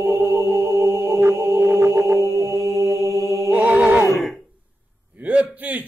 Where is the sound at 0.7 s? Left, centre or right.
Right.